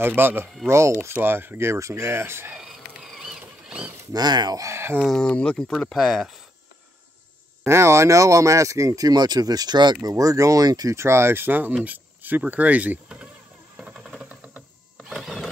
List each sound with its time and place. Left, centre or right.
0.0 s speech: right
0.7 s speech: right
1.1 s speech: right
2.7 s mechanisms: centre
4.1 s speech: right
5.1 s speech: centre
5.9 s speech: centre
7.6 s speech: right
10.0 s speech: right
11.0 s speech: right
13.7 s a sound: centre